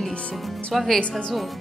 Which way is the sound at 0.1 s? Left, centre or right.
Left.